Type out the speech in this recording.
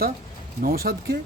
নওশাদকে।